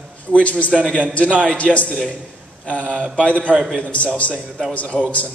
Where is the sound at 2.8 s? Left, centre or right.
Right.